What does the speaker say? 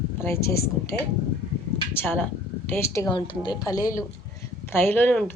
Fry చేసుకుంటే చాలా టేస్టీగా ఉంటుంది. పల్లీలు ఫ్రైలోనే ఉంటుంది.